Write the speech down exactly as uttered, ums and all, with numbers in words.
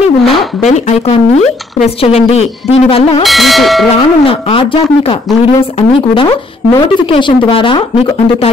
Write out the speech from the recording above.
ఉన్న bell icon ని press చేయండి. దీనివల్ల మీకు రానున్న ఆధ్యాత్మిక వీడియోస్ అన్ని కూడా నోటిఫికేషన్ ద్వారా మీకు అందుతాయి.